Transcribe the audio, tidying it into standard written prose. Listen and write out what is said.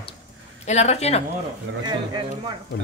El arroz chino. El moro. El arroz chino. El moro.